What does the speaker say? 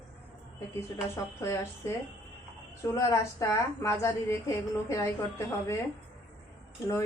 কিছুটা শক্ত হয়ে আসছে। চুলার আঁচটা মাঝারি রেখে এগুলো ফ্রাই করতে হবে।